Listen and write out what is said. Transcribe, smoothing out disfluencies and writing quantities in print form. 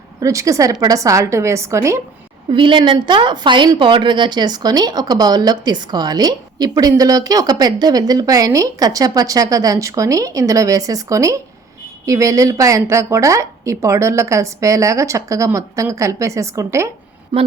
రుచికి సరిపడా సాల్ట్ వేసుకొని వీలైనంత ఫైన్ పౌడర్గా చేసుకొని ఒక బౌల్లోకి తీసుకోవాలి. ఇప్పుడు ఇందులోకి ఒక పెద్ద వెల్లుల్లిపాయని కచ్చాపచ్చాగా దంచుకొని ఇందులో వేసేసుకొని ఈ వెల్లుల్లిపాయ అంతా కూడా ఈ పౌడర్లో కలిసిపోయేలాగా చక్కగా మొత్తంగా కలిపేసేసుకుంటే మన